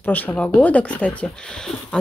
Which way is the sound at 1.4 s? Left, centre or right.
Centre.